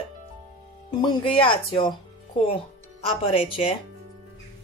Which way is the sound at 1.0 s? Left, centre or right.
Left.